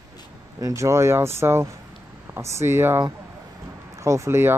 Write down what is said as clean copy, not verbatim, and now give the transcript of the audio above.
Enjoy yourself. I'll see y'all. Hopefully y'all.